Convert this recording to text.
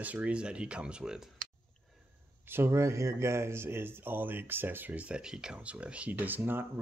Accessories that he comes with. So right here, guys, is all the accessories that he comes with. He does not